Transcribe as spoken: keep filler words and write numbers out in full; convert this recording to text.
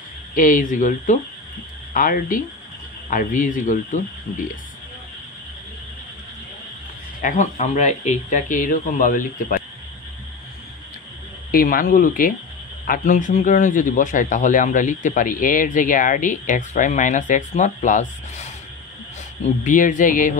A is equal to R D R V is equal to DS. এখন আমরা এইটাকে এরকমভাবে লিখতে পারি। এই মানগুলোকে আট নং সমীকরণে যদি বসাই, তাহলে আমরা লিখতে পারি এ এর জায়গায় R D X prime minus X naught plus B এর জায়গায়।